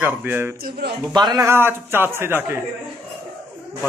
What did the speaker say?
कर दिया है। गुब्बारे लगा चुपचाप से जाके।